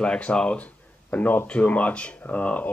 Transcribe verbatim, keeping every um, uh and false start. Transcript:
Flex out, but not too much. Uh,